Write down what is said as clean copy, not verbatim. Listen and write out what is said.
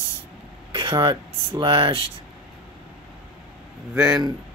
Cut, slashed, then